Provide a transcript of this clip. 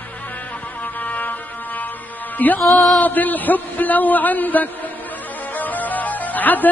يا قاضي الحب لو عندك عدل.